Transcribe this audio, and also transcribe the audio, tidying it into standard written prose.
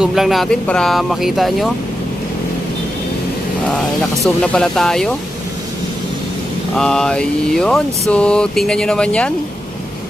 Zoom lang natin para makita nyo. Naka-zoom na pala tayo. Ayun. So, tingnan nyo naman yan.